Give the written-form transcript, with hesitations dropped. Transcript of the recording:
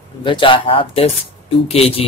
Which I have this 2 kg.